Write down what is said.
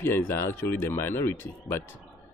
Europeans are actually the minority, but